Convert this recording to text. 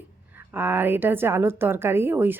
আর এটা হচ্ছে আলুর তরকারি, ওই।